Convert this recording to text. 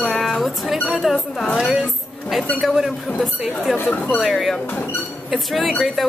Wow, with $25,000, I think I would improve the safety of the pool area. It's really great that